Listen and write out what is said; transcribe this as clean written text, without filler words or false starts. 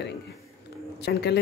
करेंगे। चैन कर।